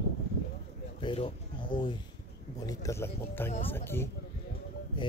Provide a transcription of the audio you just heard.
Pero muy bonitas las montañas aquí.